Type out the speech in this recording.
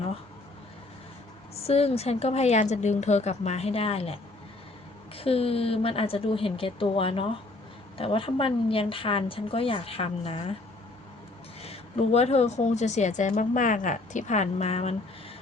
เนาะ ซึ่งฉันก็พยายามจะดึงเธอกลับมาให้ได้แหละ คือมันอาจจะดูเห็นแก่ตัวเนาะ แต่ว่าถ้ามันยังทันฉันก็อยากทำนะ รู้ว่าเธอคงจะเสียใจมากๆอะที่ผ่านมามัน